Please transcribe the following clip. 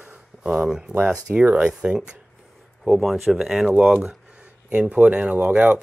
last year, I think. Whole bunch of analog input, analog out.